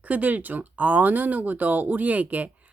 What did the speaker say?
그들 중 어느 누구도 우리에게